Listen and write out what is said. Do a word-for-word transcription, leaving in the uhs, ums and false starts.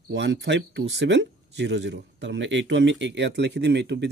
one five two seven zero zero তাৰমানে এইটো আমি ইয়াত লিখি দিম এইটো।